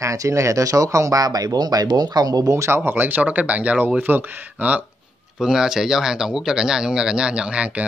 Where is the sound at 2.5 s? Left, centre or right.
Right.